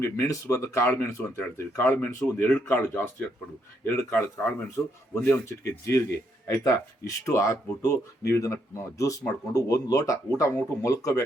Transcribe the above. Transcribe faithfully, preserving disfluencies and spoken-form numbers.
ಮೆಣಸು ಬಂದು ಕಾಳು ಮೆಣಸು ಅಂತ ಹೇಳ್ತೀವಿ. ಕಾಳು ಮೆಣಸು ಒಂದು ಎರಡು ಕಾಳು ಜಾಸ್ತಿ ಹಾಕ್ಬಾರ್ದು. ಎರಡು ಕಾಳು ಕಾಳು ಮೆಣಸು, ಒಂದೇ ಒಂದು ಚಿಟಿಕೆ ಜೀರಿಗೆ, ಆಯಿತಾ? ಇಷ್ಟು ಹಾಕ್ಬಿಟ್ಟು ನೀವು ಇದನ್ನು ಜ್ಯೂಸ್ ಮಾಡಿಕೊಂಡು ಒಂದು ಲೋಟ ಊಟ ಮಾಡ್ಬಿಟ್ಟು ಮಲ್ಕೋಬೇಕು.